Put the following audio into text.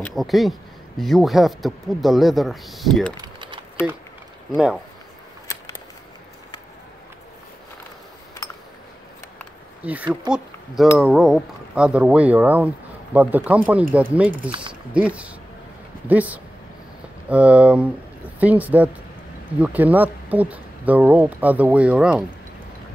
Okay, you have to put the leather here. Okay, now if you put the rope other way around, but the company that make this thinks that you cannot put the rope other way around.